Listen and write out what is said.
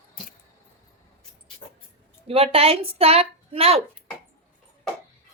Your time start now.